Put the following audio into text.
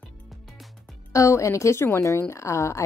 Oh, and in case you're wondering, I